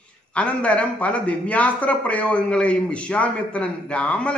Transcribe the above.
അനന്തരം പല ദിവ്യാസ്ത്ര പ്രയോഗങ്ങളെയും വിശ്വാമിത്രൻ.